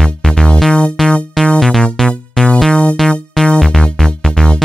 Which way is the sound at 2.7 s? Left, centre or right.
Left.